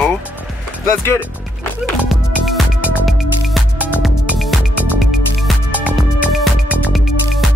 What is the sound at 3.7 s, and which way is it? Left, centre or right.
Music, right.